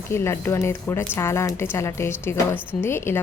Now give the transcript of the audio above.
లడ్డు అనేది కూడా చాలా అంటే చాలా టేస్టీగా వస్తుంది. ఇలా.